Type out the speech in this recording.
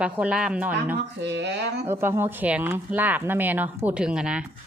ปลาโคล่ามเนาะนี่เนาะ ปลาหัวแข็ง เออ ปลาหัวแข็งลาบนะแม่เนาะ พูดถึงอะนะ